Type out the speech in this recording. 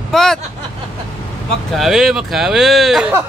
Pat. Megawe, megawe.